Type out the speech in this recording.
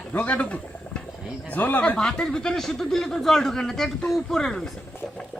ঢোকা ঢুকু জল হবে। ভাতের ভিতরে সিদ্ধ দিলে তো জল ঢোকে না, তো এটা তো উপরে রয়েছে।